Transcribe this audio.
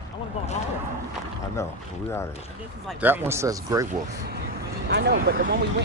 I want to go home. I know, but we out of here. This is like that one says Grey Wolf. I know, but the one we went.